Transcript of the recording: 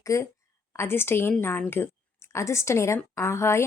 அதிர்ஷ்ட எண் 4. அதிர்ஷ்ட நிறம் ஆகாய.